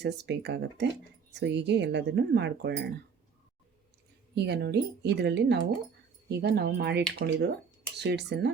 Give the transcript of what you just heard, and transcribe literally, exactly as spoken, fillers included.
ಬೇಕಾಗುತ್ತೆ. ಸೊ ಹೀಗೆ ಎಲ್ಲದನ್ನು ಮಾಡ್ಕೊಳ್ಳೋಣ. ಈಗ ನೋಡಿ, ಇದರಲ್ಲಿ ನಾವು ಈಗ ನಾವು ಮಾಡಿಟ್ಕೊಂಡಿರೋ ಶೀಟ್ಸನ್ನು.